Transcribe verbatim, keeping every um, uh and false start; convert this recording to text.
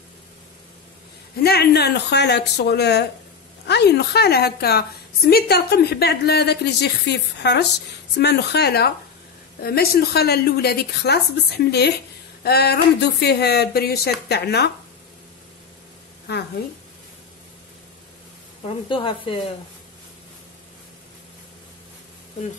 هنا عندنا نخاله شغل اي نخاله هكا سميتها القمح، بعد هذاك اللي يجي خفيف حرش اسمها نخاله، ماشي النخاله الأولى هذيك خلاص بصح مليح. آه رمدوا فيه البريوشات تاعنا، ها هي رمدوها في.